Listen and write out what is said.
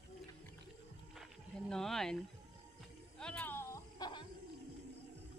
Ganon. Ano?